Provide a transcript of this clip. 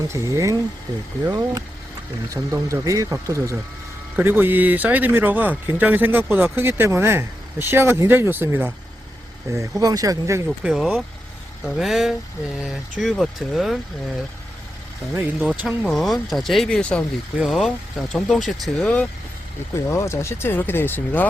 마운팅 되어 있고요. 예, 전동접이 각도 조절. 그리고 이 사이드 미러가 굉장히 생각보다 크기 때문에 시야가 굉장히 좋습니다. 예, 후방 시야 굉장히 좋고요. 그 다음에 주유 버튼, 그 다음에 인도 창문, 자, JBL 사운드 있고요. 자, 전동 시트 있고요. 자, 시트는 이렇게 되어 있습니다.